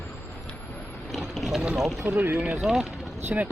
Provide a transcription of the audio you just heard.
저는 어플을 이용해서 시내.